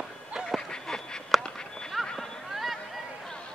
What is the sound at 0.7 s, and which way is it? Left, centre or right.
Duck, centre.